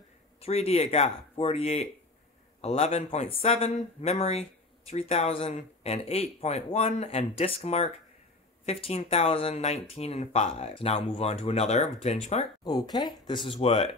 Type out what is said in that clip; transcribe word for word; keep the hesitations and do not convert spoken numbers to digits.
three D it got forty-eight eleven point seven, memory three thousand eight point one, and DiskMark fifteen thousand nineteen and five. So now move on to another benchmark. Okay, this is what